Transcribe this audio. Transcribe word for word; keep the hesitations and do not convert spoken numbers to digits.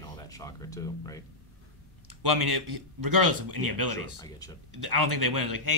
All that chakra too, right? Well, I mean, it, regardless of any abilities. Yeah, Sure, I get you. I don't think they went like, hey,